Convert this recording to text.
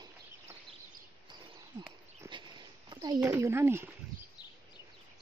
ก็ได้เยอะอยู่นะนี่